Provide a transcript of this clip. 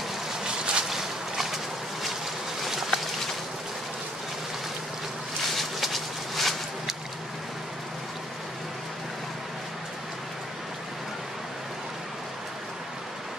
(no speech)